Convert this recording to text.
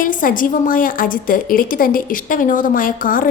സജീവമായ അജിത്ത് ഇടയ്ക്ക് തന്റെ ഇഷ്ടവിനോദമായ കാർ